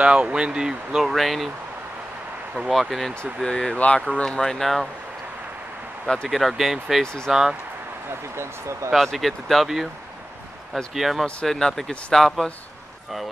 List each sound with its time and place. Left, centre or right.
0.0 s speech: centre
1.0 s speech: centre
2.7 s speech: centre
3.4 s speech: centre
3.7 s speech: left; by 4.8 s centre
6.2 s speech: centre
8.4 s speech: right
8.9 s speech: centre
11.0 s speech: centre
11.4 s speech: centre